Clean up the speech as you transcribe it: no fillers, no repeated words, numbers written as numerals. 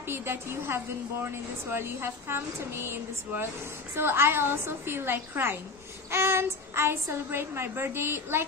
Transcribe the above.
That you have been born in this world, you have come to me in this world. So I also feel like crying. And I celebrate my birthday like